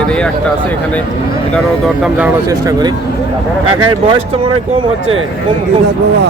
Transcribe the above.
এই একটা আছে এখানে, এটারও দরদাম জানানোর চেষ্টা করি। কাকার বয়স তো মনে হয় কম হচ্ছে, কম কম।